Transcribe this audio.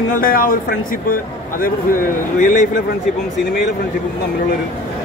നിങ്ങളുടെ ആ ഒരു ഫ്രണ്ട്ഷിപ്പ്, അത് റിയൽ ലൈഫിലെ ഫ്രണ്ട്ഷിപ്പും സിനിമയിലെ ഫ്രണ്ട്ഷിപ്പും തമ്മിലുള്ളൊരു.